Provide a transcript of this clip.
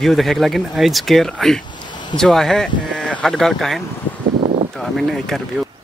View देखे के लगिन आज के जो है हटगढ़ का है, तो हमें एक व्यू।